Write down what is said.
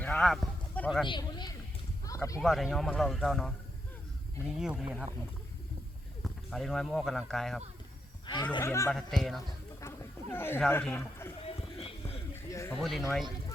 ครับพอกัน กับผู้บ่าวไทยยอมมักเราคือเก่าเนาะ วันนี้อยู่โรงเรียนครับนี่ พาเด็กน้อยมาออกกำลังกายครับ ในโรงเรียนบ้านทัดเตเนาะ ที่ท่าอุเทน มาพูดเด็กน้อย